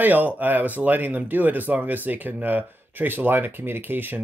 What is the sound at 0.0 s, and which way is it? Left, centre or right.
Speech, right.